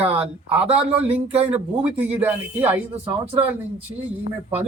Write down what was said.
ఆధార్లో link అయిన భూమి తీయడానికి 5 సంవత్సరాల నుంచి ఈమె పని.